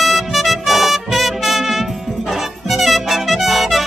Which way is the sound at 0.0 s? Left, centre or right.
Centre.